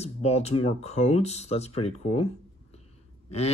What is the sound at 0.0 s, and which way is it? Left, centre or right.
Mantra, centre.